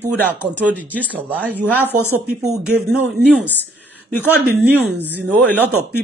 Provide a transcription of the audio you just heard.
That control the Gistlover. You have also people who gave no news. Because the news, a lot of people.